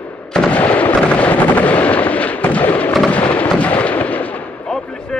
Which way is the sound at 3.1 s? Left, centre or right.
Left.